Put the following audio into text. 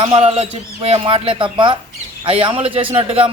గ్రామాలలో చెప్పిపోయే మాటలే తప్ప అవి అమలు చేసినట్టుగా.